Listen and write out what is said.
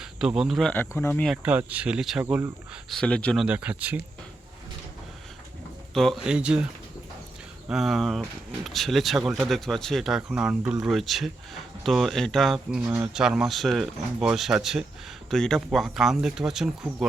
তো বন্ধুরা, এখন আমি একটা ছেলে ছাগল সেলের জন্য দেখাচ্ছি। তো এই যে ছেলে ছাগলটা দেখতে পাচ্ছি, এটা এখন আন্ডুল রয়েছে। তো এটা 4 মাসে বয়স আছে। তো এটা কান দেখতে পাচ্ছেন খুব।